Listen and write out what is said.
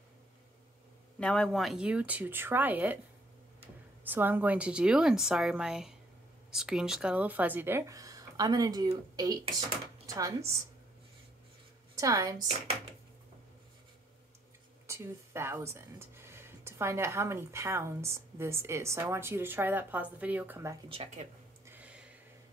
Now I want you to try it. So I'm going to do, and sorry my screen just got a little fuzzy there. I'm going to do 8 tons times 2,000 to find out how many pounds this is. So I want you to try that, pause the video, come back and check it.